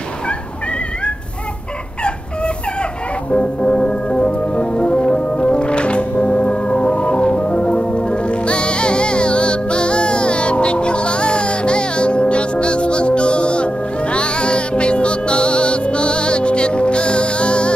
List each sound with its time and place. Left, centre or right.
3.3 s organ: left